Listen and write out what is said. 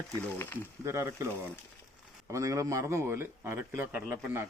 കിലോളം ഇതൊരു 1/2 കിലോ കാണും. അപ്പോൾ നിങ്ങൾ മറന്നുപോലെ 1/2 കിലോ കടലപ്പിണ്ണാക്ക്.